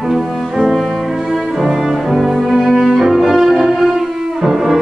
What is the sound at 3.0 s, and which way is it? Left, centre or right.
Cello, centre.